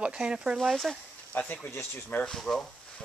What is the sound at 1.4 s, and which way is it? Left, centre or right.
Speech, left.